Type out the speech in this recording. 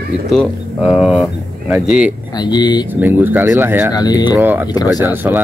Itu ngaji seminggu sekali lah ya, Iqra atau bacaan.